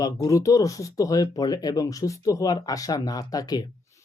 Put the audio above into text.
বা গুরুতর অসুস্থ হয়ে পড়লে এবং সুস্থ হওয়ার আশা না থাকে।